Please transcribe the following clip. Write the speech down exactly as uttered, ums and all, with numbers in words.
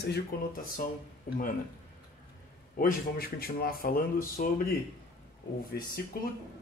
De conotação humana. Hoje vamos continuar falando sobre o versículo.